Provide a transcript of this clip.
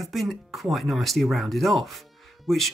Have been quite nicely rounded off, which